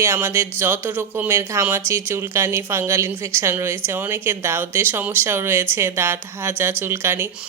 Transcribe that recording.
আমাদের যত রকমের ঘামাচি, চুলকানি, ফাঙ্গাল ইনফেকশান রয়েছে, অনেকের দাঁতের সমস্যাও রয়েছে, দাঁত হাজা, চুলকানি।